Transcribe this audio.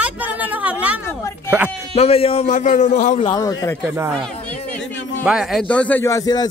Pero no nos hablamos. No me llevo mal, pero no nos hablamos, crees que nada. Vaya, entonces yo así la